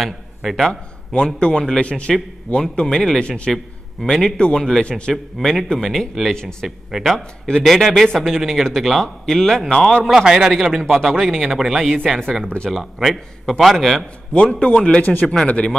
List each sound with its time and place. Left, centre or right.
0.0 s a man's voice: centre
0.6 s a man's voice: centre
10.1 s a man's voice: centre
13.0 s a man's voice: centre
14.3 s a man's voice: left
15.0 s a man's voice: left